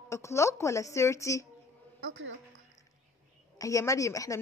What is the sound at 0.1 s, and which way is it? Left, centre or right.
A woman's voice, centre.